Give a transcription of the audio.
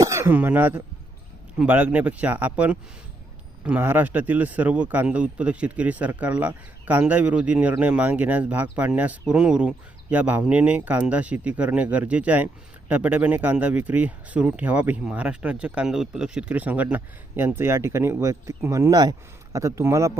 मनात बाळगण्यापेक्षा आपण महाराष्ट्रातील सर्व कांदा उत्पादक शेतकरी सरकारला कांदा विरोधी निर्णय मागे घेण्यास भाग पाडण्यास पूर्ण उरू या भावनेने कांदा शेती करणे गरजेचे आहे. टप्प्याटप्प्याने कांदा विक्री सुरू ठेवावी, महाराष्ट्र राज्य कांदा उत्पादक शेतकरी संघटना यांचं या ठिकाणी वैयक्तिक म्हणणं आहे. आता तुम्हाला.